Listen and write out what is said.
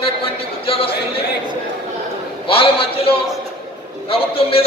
ఉన్నటువంటి ఉద్యోగస్తుల్ని వాళ్ళ మధ్యలో ప్రభుత్వం మీద.